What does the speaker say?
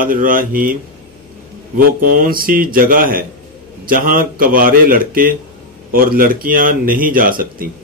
रहीम। वो कौन सी जगह है जहां कंवारे लड़के और लड़कियां नहीं जा सकती?